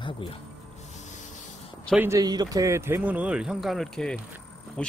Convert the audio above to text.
하고요. 저희 이제 이렇게 대문을 현관을 이렇게.